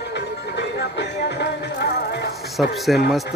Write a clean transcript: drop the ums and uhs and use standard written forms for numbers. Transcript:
सबसे मस्त।